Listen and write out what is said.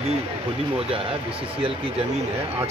होली मौजा है, बीसीसीएल की ज़मीन है।